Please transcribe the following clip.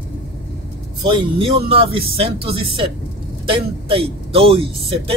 Foi em 1972,